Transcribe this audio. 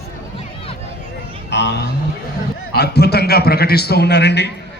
అద్భుతంగా ప్రకటిస్తూ ఉన్నారండి.